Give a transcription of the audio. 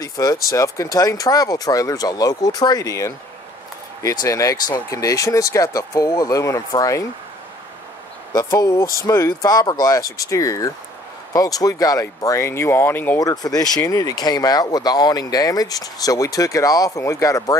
30-foot self-contained travel trailer is a local trade-in. It's in excellent condition. It's got the full aluminum frame, the full smooth fiberglass exterior. Folks, we've got a brand new awning ordered for this unit. It came out with the awning damaged, so we took it off and we've got a brand